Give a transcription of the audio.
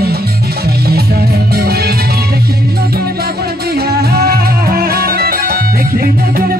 দেখবি নবীন বাবুর বিহা, দেখবি নবীন।